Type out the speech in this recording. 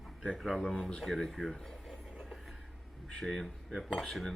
Tekrarlamamız gerekiyor. Şeyin, epoksinin.